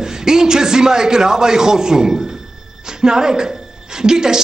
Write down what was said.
Ինչ ես հիմա եկել հավայի խոսում։ Նարեկ, գիտես։